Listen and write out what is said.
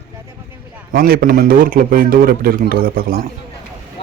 வாங்க, இப்போ நம்ம இந்த ஊருக்குள்ளே போய் இந்த ஊர் எப்படி இருக்குன்றதை பார்க்கலாம்.